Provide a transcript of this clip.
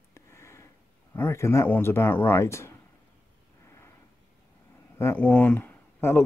I reckon that one's about right. That one, that looks